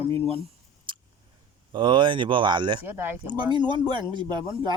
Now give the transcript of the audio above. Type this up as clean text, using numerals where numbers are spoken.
มีนวล เอ้ย นี่บ่หวานเลย เสียดาย มันบ่มีนวลด้วย มันสิแบบมันหวาน